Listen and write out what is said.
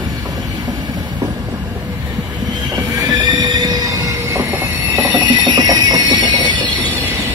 (no speech)